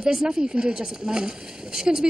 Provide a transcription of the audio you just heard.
There's nothing you can do just at the moment. She's going to be